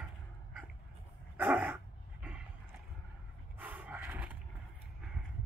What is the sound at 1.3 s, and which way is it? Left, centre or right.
Dog, centre.